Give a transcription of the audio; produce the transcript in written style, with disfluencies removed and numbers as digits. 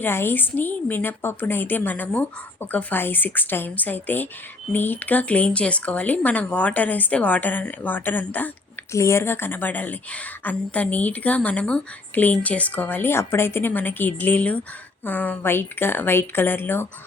రైస్ని మినప్పప్పునైతే మనము ఒక 5-6 టైమ్స్ అయితే నీట్గా క్లీన్ చేసుకోవాలి. మనం వాటర్ వేస్తే వాటర్ అంతా క్లియర్గా కనబడాలి. అంత నీట్గా మనము క్లీన్ చేసుకోవాలి. అప్పుడైతేనే మనకి ఇడ్లీలు వైట్ కలర్లో.